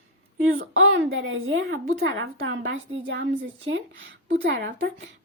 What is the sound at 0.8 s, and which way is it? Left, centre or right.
A woman's voice, right.